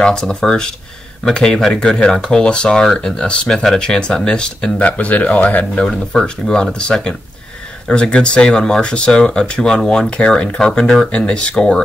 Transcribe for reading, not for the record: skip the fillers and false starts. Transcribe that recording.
Shots in the first. McCabe had a good hit on Kolesar, and Smith had a chance that missed, and that was it. All I had to note in the first. We move on to the second. There was a good save on Marchessault, a 2-on-1, Kara and Carpenter, and they score.